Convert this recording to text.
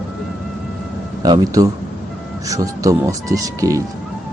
আমি তো সুস্থ মস্তিষ্কেই।